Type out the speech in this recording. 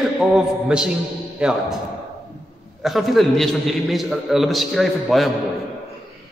Of missing out. Ek gaan vir julle lees, want hierdie mense, hulle beskryf dit baie mooi.